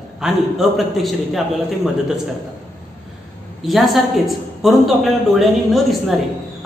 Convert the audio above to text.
आणि अप्रत्यक्षरित्या आपल्याला ते मदतच करतात. यासारखेच परंतु आपल्याला डोळ्यांनी न दिसणारे.